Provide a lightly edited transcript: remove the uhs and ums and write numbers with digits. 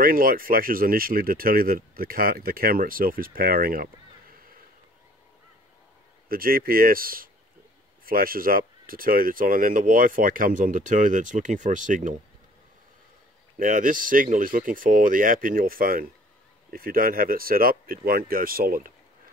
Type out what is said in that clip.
Green light flashes initially to tell you that the camera itself is powering up. The GPS flashes up to tell you that it's on, and then the Wi-Fi comes on to tell you that it's looking for a signal. Now this signal is looking for the app in your phone. If you don't have it set up, it won't go solid.